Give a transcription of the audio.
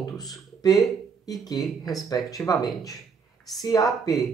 P e Q, respectivamente. Se AP